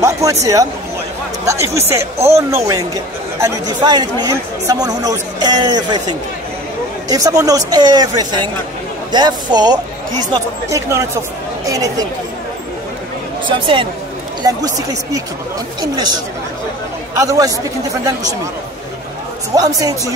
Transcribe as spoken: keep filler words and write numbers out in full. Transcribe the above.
My point here, that if we say all-knowing and you define it mean someone who knows everything. If someone knows everything, therefore he's not ignorant of anything. So I'm saying, linguistically speaking, in English, otherwise you're speaking different language to me. So what I'm saying to you.